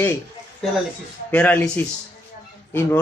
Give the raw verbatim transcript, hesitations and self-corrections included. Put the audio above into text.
Paralysis. Paralysis A.